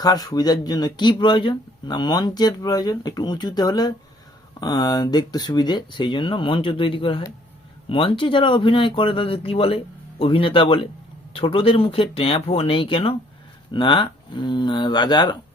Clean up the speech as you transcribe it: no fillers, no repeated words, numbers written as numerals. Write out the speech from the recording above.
সুবিধার জন্য কি প্রয়োজন? না মঞ্চের প্রয়োজন। একটু উঁচুতে হলে দেখতে সুবিধে, সেই জন্য মঞ্চ তৈরি করা হয়। মঞ্চে যারা অভিনয় করে তাদের কি বলে? অভিনেতা বলে। ছোটদের মুখে ট্যাঁপও নেই কেন? না রাজার।